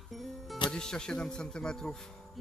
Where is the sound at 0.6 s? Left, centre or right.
Centre.